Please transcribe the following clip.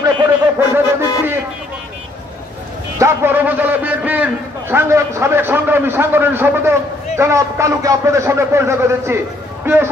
পরিচয় দিচ্ছি চাটমোহর উপজেলা বিএনপির সাবেক সংগ্রামী সাংগঠনিক সম্পাদক জনাব কালুকে আপনাদের সামনে পরিচয় করে দিচ্ছি। প্রিয়।